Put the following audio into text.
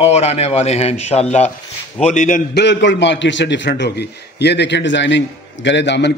और आने वाले हैं इंशाल्लाह। वो लीलन बिल्कुल मार्केट से डिफरेंट होगी। ये देखें डिज़ाइनिंग गले दामन।